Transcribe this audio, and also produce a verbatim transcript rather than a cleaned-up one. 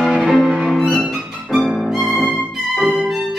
(no speech)